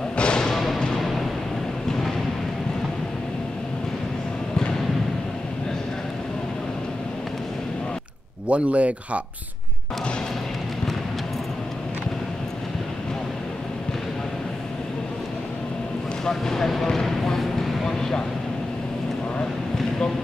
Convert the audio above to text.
One leg hops. Try to get that one shot. All right. Go.